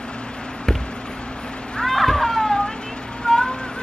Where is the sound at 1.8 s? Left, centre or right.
Centre.